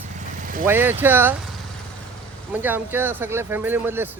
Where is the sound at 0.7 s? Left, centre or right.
Centre.